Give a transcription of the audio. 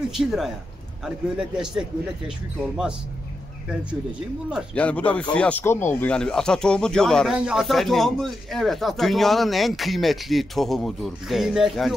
2 liraya. Yani böyle destek, böyle teşvik olmaz. Benim söyleyeceğim bunlar. Yani bu da bir fiyasko mu oldu? Yani ata tohumu diyorlar. Yani ata tohumu, evet, ata dünyanın en kıymetli tohumudur. Bir de. Kıymetli. Yani.